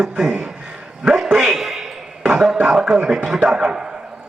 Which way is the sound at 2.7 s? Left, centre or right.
Centre.